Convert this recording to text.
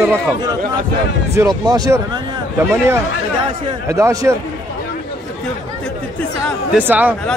الرقم 012 8 11 تكتب 9 9.